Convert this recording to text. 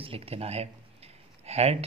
लिख देना है। हेड।